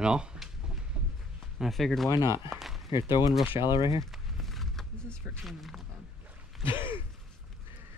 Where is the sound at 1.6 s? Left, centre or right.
Centre.